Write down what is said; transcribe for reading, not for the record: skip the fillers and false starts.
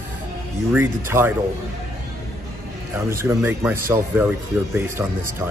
You read the title, and I'm just going to make myself very clear based on this title.